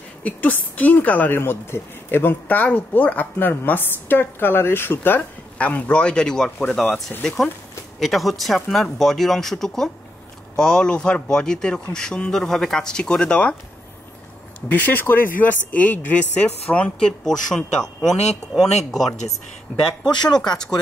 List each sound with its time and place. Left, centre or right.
0.2 s a woman's voice: left
6.8 s a woman's voice: left
8.0 s a man's voice: centre
14.7 s a woman's voice: left
17.2 s speech: centre
20.3 s a man's voice: centre